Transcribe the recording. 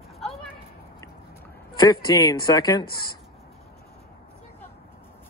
Over. 15 seconds. Circle.